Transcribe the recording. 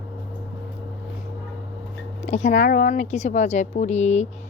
এখানে আরও অনেক কিছু পাওয়া যায়, পুরি।